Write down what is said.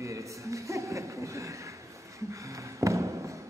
Верится.